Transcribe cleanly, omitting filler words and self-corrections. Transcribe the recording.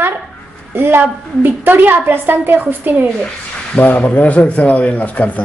La victoria aplastante de Justino Vives. Bueno, porque no he seleccionado bien las cartas.